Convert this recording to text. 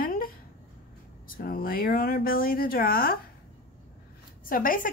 Just gonna layer on her belly to dry. So basically,